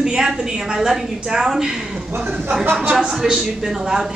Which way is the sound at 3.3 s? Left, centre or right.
Centre.